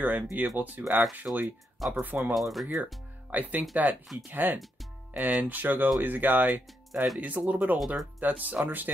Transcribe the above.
And be able to actually perform well over here. I think that he can. And Shogo is a guy that is a little bit older. That's understandable.